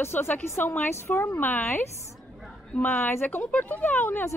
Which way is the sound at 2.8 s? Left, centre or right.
Left.